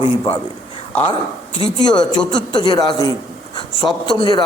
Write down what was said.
পাবে। আর তৃতীয় চতুর্থ যে রাশি, সপ্তম যে